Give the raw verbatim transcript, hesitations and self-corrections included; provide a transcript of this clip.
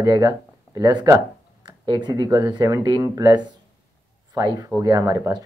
जाएगा प्लस का, x is equal to seventeen plus five हो गया हमारे पास।